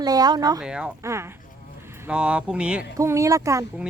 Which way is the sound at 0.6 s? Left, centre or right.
Centre.